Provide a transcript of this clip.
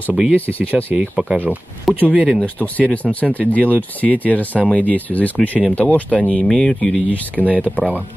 Есть, и сейчас я их покажу. Будьте уверены, что в сервисном центре делают все те же самые действия, за исключением того, что они имеют юридически на это право.